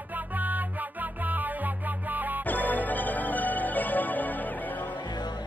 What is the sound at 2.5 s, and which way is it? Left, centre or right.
Music, left.